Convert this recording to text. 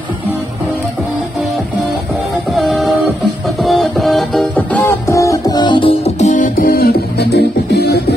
(no speech)